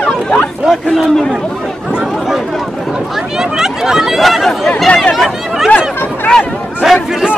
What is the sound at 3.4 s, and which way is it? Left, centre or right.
Hubbub, centre.